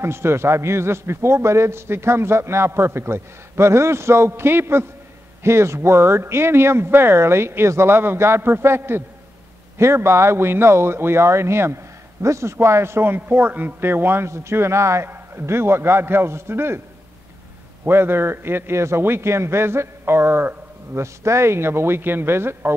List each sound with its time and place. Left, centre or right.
0.0 s a man's voice: right
15.0 s a man's voice: right
17.8 s a man's voice: right
21.0 s a man's voice: right